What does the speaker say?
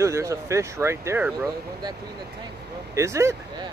Dude, there's a fish right there, bro. The one that clean the tanks, bro. Is it? Yeah.